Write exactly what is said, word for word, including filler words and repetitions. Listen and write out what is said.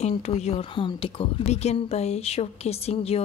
into your home decor. Begin by showcasing your